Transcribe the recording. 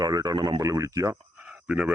താഴെ കാണുന്ന നമ്പറിൽ വിളിക്കുക. പിന്നെ.